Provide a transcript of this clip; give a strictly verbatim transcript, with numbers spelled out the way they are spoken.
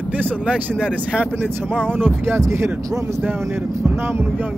This election that is happening tomorrow, I don't know if you guys can hear the drummers down there, the phenomenal young